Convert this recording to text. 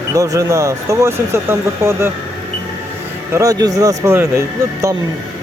Довжина 180 там виходить. Радіус 12,5. Ну, там.